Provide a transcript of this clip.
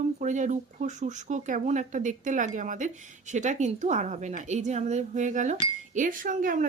করে যায়, রুক্ষ শুষ্ক কেমন একটা দেখতে লাগে আমাদের, সেটা কিন্তু আর হবে না। এই যে আমাদের হয়ে গেল। এর সঙ্গে আমরা